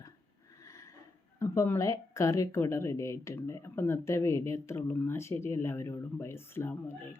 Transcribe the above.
അപ്പോൾ നമ്മളെ കറിയൊക്കെ ഇവിടെ റെഡി ആയിട്ടുണ്ട്. അപ്പോൾ ഇന്നത്തെ വീഡിയോ എത്ര ഉള്ളൂ. എന്നാൽ ശരി, എല്ലാവരോടും ബൈ. അസ്സലാമു അലൈക്കും.